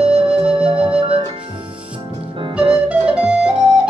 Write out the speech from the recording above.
(no speech)